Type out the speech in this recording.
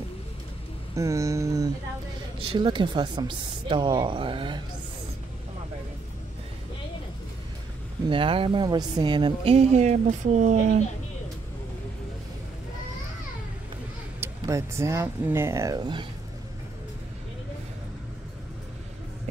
She's looking for some stars. Now, I remember seeing them in here before, but don't know.